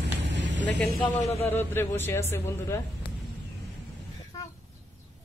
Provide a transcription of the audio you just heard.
দেখেন কামাল দাদা রোদ্রে বসে আছে বন্ধুরা।